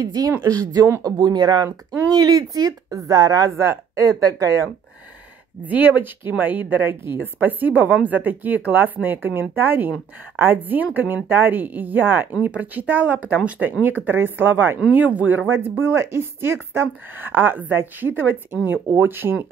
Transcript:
Сидим, ждем бумеранг. Не летит, зараза этакая. Девочки мои дорогие, спасибо вам за такие классные комментарии. Один комментарий я не прочитала, потому что некоторые слова не вырвать было из текста, а зачитывать не очень.